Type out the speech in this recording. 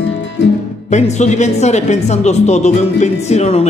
Penso di pensare pensando sto dove un pensiero non